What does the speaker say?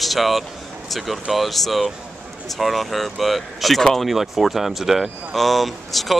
Child to go to college, so it's hard on her. But she calling you like 4 times a day? She calls.